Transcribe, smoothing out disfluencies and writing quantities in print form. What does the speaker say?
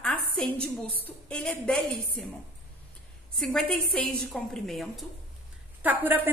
A 100 de busto, ele é belíssimo. 56 de comprimento, tá por apenas